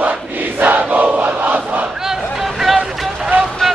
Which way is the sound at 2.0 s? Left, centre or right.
Centre.